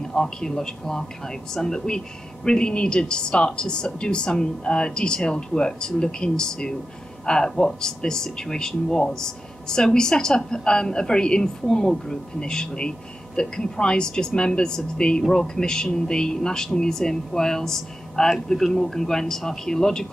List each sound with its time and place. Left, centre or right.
0.1 s a woman's voice: centre